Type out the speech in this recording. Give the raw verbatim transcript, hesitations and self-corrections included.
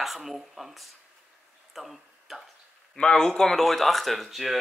Dagen moe, want dan dat. Maar hoe kwam je er ooit achter dat je...